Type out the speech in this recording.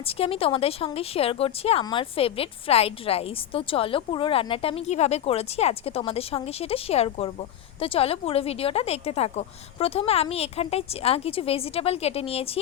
আজকে আমি তোমাদের সঙ্গে শেয়ার করছি আমার favourite fried rice. তো চলো পুরো রান্নাটা আমি কিভাবে করেছি আজকে তোমাদের সঙ্গে সেটা শেয়ার করব। তো চলো পুরো ভিডিওটা দেখতে থাকো। প্রথমে আমি এখানটায় কিছু ভেজিটেবল কেটে নিয়েছি।